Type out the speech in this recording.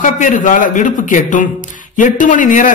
மகப்பேறு கால விடுப்பு கேட்டும் 8 மணி நேர.